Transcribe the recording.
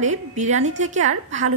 বিরিয়ানি থেকে আর ভালো।